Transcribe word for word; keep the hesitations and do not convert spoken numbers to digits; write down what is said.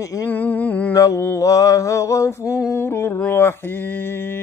إن الله غفور رحيم.